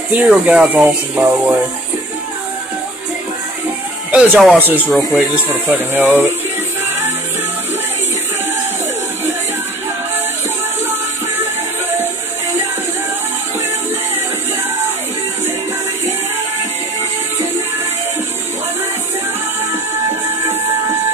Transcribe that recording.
Ethereal Guy's awesome, by the way. I'll let y'all watch this real quick, just for the fucking hell of it.